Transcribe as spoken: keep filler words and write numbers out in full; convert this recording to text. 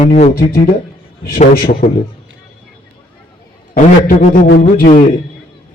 মাননীয় অতিথিরা সহ সকলে, আমি একটা কথা বলবো যে।